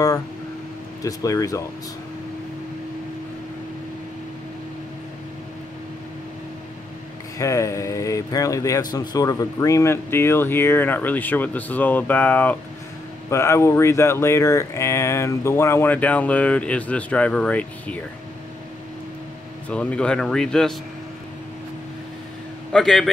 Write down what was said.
Display results. Okay, apparently they have some sort of agreement deal here. Not really sure what this is all about, but I will read that later. And the one I want to download is this driver right here. So let me go ahead and read this. Okay,